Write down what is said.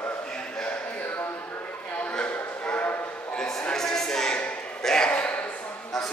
Left hand back. Good. And it's nice to say back. Now see.